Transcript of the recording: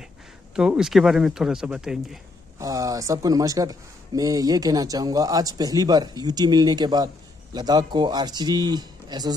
तो इसके बारे में थोड़ा सा बताएंगे। सबको नमस्कार। मैं ये कहना चाहूँगा, आज पहली बार यूटी मिलने के बाद लद्दाख को आर्चरी।